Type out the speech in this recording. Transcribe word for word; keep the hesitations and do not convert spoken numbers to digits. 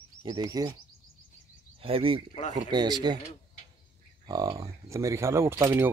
ये देखिए हैवी खुरपे हैं इसके। हाँ तो मेरे ख्याल है उठता भी नहीं होगा।